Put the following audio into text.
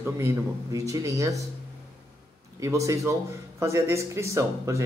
No mínimo 20 linhas. E vocês vão fazer a descrição. Por exemplo,